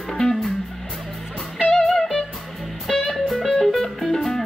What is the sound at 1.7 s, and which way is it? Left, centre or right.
Music, centre.